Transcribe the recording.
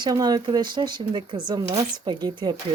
Akşamlar arkadaşlar. Şimdi kızımla spagetti yapıyoruz.